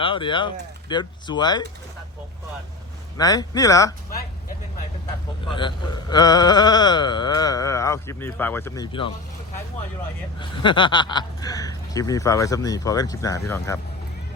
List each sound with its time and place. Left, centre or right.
0.0 s speech: centre
3.2 s speech: centre
5.5 s speech: centre
10.4 s speech: centre